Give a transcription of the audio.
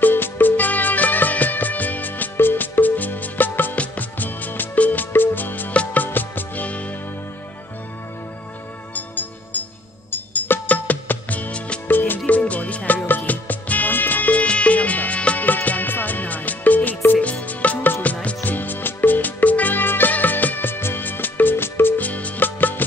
Hindi Bengali Karaoke. Contact number 8159862293.